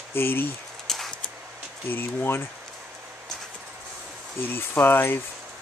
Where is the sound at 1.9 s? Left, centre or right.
Left.